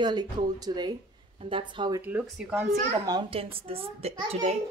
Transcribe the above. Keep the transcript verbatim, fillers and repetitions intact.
Really cold today, and that's how it looks. You can't see the mountains this th- today.